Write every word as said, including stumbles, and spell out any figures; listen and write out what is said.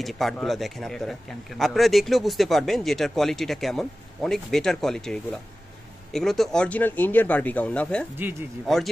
এই যে পার্টগুলো দেখেন আপনারা, আপনারা দেখলেও বুঝতে পারবেন যে এটার কোয়ালিটিটা কেমন, অনেক বেটার কোয়ালিটির এগুলো। এগুলো তো original Indian Barbie gown না ভাইয়া? জি জি জি।